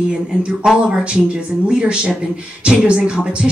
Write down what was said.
And through all of our changes in leadership and changes in competition.